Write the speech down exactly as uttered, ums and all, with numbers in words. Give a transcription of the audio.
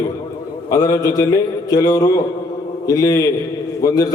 ಅದರ ಜೊತೆಯಲ್ಲಿ ಕೆಲವರು ಇಲ್ಲಿ ಬಂದಿರ್ತ.